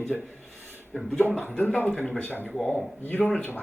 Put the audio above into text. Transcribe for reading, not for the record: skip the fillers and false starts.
이제 무조건 만든다고 되는 것이 아니고 이론을 좀.